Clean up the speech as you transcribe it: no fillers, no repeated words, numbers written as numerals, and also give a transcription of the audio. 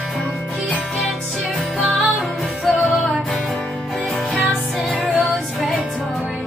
Hope you get your ballroom floor, big house and rose red doors.